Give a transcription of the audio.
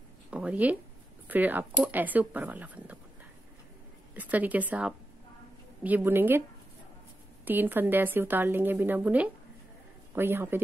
और ये फिर आपको ऐसे ऊपर वाला फंदा बुनना है। इस तरीके से आप ये बुनेंगे, 3 फंदे ऐसे उतार लेंगे बिना बुने। और यहाँ पे।